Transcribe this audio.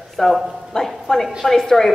So my funny story.